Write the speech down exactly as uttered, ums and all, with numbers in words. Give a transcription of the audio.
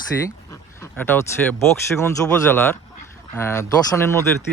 এটা হচ্ছে বকশীগঞ্জ উপজেলার দশানী নদীর।